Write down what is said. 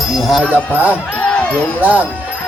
มีหายับผาลงล่าง